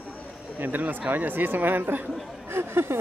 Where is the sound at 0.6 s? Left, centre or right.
Right.